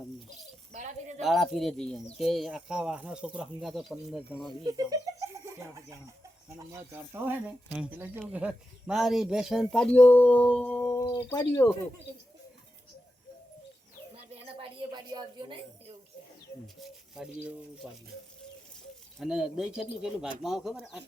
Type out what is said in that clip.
બાળા પીરે જઈએ તે આખા વાહનો છોકરો હંગાતો 15 જણો, 20 જણો, ક્યાં ક્યાં. અને મેં ચડતો હોય ને એટલે કેવું કે મારી ભેંસન પાડ્યો પાડ્યો. મારી બહેને પાડીએ પાડીએ આવજો ને એવું કે. પાડ્યો પાડ્યો. અને દહીં કેટલું કેટલું ભાગમાં આવે ખબર? આ.